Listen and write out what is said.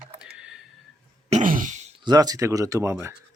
Z racji tego, że tu mamy